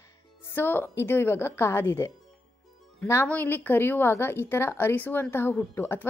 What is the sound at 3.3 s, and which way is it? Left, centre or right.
A woman's voice, left.